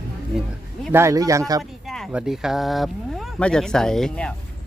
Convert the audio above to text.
นี่นะได้หรือยังครับ สวัสดีจ้า สวัสดีครับ มาจากไส แล้ว